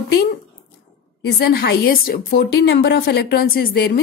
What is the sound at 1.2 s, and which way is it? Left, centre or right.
A woman's voice, left.